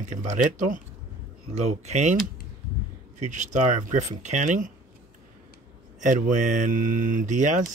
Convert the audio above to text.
Barreto, Lo Kane, future star of Griffin Canning, Edwin Diaz.